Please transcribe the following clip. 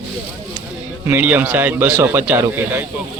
Medium size 250 રૂપિયા.